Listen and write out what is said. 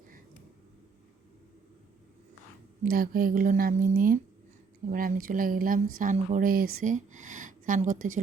দেখো এগুলো নামিয়ে নিয়ে এবার আমি চলে গেলাম স্নান করে এসে স্নান করতে চলে।